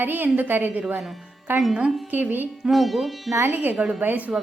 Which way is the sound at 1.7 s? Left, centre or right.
Centre.